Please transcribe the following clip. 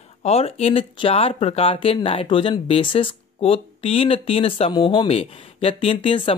और इन चार प्रकार के नाइट्रोजन बेसिस को तीन तीन समूहों में या तीन तीन।